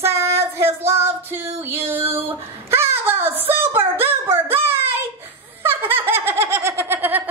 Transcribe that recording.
Says his love to you. Have a super duper day!